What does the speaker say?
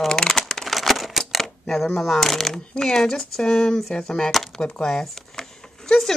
Another Milani. Yeah, just there's a MAC lip gloss. Just an